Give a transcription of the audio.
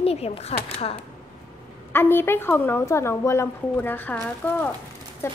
หนีบเข็มขัดค่ะ อันนี้เป็นของน้องจากหนองบัวลำพูนะคะ ก็จะ